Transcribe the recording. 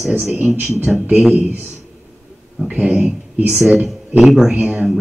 As the Ancient of Days. Okay, he said Abraham.